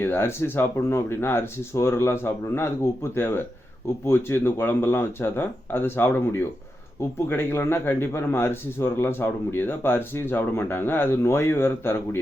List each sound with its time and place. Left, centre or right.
0.0 s a man's voice: left